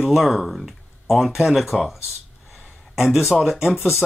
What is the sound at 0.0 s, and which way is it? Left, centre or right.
Speech, centre.